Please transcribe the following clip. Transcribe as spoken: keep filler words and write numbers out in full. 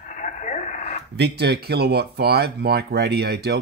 Victor Kilowatt five, Mike Radio Delta.